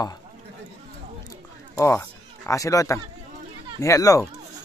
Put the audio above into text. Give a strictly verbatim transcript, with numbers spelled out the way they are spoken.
Oh, ase lo tang. Ni hello.